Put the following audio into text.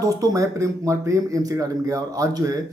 दोस्तों, मैं Prem Kumar Prem MC garden गया और आज जो है।